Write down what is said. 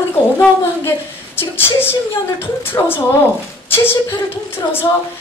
보니까 어마어마한 게 지금 70년을 통틀어서 70회를 통틀어서.